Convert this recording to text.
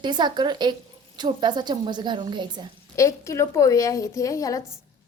ती साखर एक छोटासा चम्मच घालून घ्यायचा. 1 किलो पोहे आहेत हे, ह्यालाच.